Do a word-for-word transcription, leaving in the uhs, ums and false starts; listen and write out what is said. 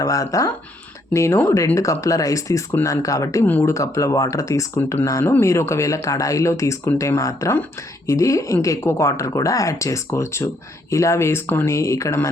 తర్వాత నేను రెండు కప్పుల రైస్ తీసుకున్నాను కాబట్టి మూడు కప్పుల వాటర్ తీసుకుంటున్నాను. మీరు ఒకవేళ కడాయిలో తీసుకుంటే మాత్రం ఇది ఇంకెక్కువ వాటర్ కూడా యాడ్ చేసుకోవచ్చు. ఇలా వేసుకొని ఇక్కడ.